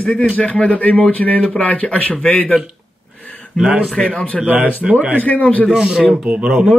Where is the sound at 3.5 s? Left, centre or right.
Right.